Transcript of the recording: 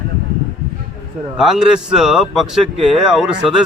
ಕಾಂಗ್ರೆಸ್ ಪಕ್ಷಕ್ಕೆ ಅವರು ಸದಸ್ಯ.